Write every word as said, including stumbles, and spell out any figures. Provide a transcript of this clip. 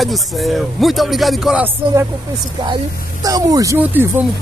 Do céu. Muito obrigado de coração, recompensa o carinho. Tamo junto e vamos.